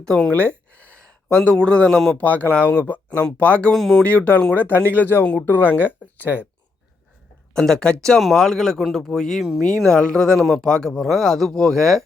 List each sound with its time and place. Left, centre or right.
0.1 s a sound: centre
1.6 s speech: centre
3.8 s speech: centre
4.0 s speech: centre
7.5 s speech: centre